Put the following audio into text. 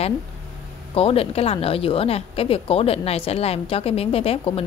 Cố định cái lằn ở giữa nè. Cái việc cố định này sẽ làm cho cái miếng PPF của mình.